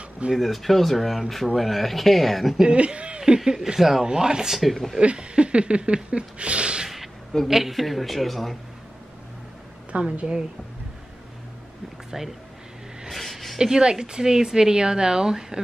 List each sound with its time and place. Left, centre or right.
0.3 s speech: centre
2.6 s speech: right
3.3 s speech: centre
4.5 s speech: centre
5.0 s a sound: right
7.4 s speech: centre
9.9 s a woman's voice: right
12.1 s speech: centre
13.1 s a sound: centre
13.6 s speech: right